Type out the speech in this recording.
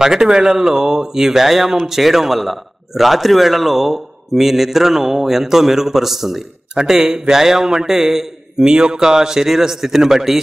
పగటి వేళల్లో ఈ వ్యాయామం చేయడం వల్ల రాత్రి వేళలో మీ నిద్రను ఎంతో మెరుగుపరుస్తుంది. అంటే వ్యాయామం అంటే మీ యొక్క శరీర స్థితిని బట్టి,